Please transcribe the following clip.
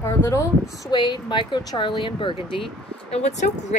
Our little suede micro Charlie in burgundy. And what's so great